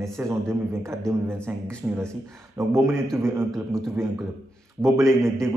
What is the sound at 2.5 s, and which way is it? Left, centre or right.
Speech, centre.